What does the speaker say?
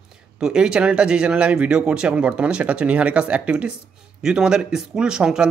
তো এই চ্যানেলটা, যেই চ্যানেলে আমি ভিডিও করছি এখন বর্তমানে, সেটা হচ্ছে নিহারিকাস অ্যাক্টিভিটিস। যদি তোমাদের স্কুল সংক্রান্ত